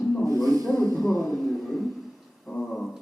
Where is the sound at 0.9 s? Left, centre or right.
Centre.